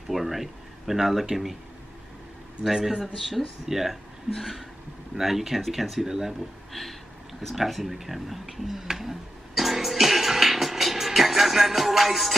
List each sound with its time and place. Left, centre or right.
0.1 s speech: centre
2.9 s speech: centre
5.2 s speech: centre
6.0 s speech: centre
6.7 s a sound: centre
7.5 s speech: centre
8.9 s music: centre